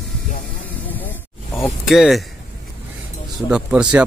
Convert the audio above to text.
Oke, sudah persiapan.